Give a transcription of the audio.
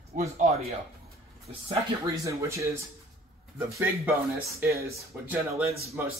Was audio. The second reason, which is the big bonus, is what Jennalyn's most